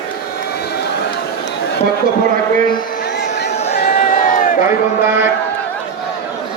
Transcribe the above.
বক্তব্য রাখবেন গাইবান্ধা ১।